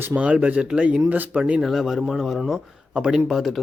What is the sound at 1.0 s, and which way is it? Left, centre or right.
Speech, right.